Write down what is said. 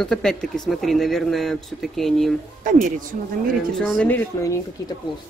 Вот опять-таки, смотри, наверное, все-таки они... Да мерить, все надо мерить. Все надо мерить, но они какие-то плоские.